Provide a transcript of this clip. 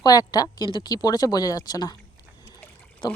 কয়েকটা, কিন্তু কি পড়েছে বোঝা যাচ্ছে না। তো।